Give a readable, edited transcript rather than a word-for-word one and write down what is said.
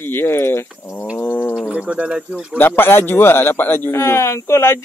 je. Oh. Bila kau dah laju, dapat laju lah, dapat laju dulu. Ha, kau laju.